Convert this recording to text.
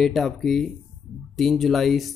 Date आपकी 3 जुलाई।